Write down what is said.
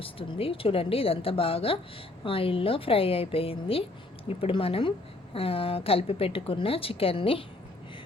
వస్తుంది. చూడండి, ఇదంతా బాగా ఆయిల్లో ఫ్రై అయిపోయింది. ఇప్పుడు మనం కలిపి పెట్టుకున్న చికెన్ని.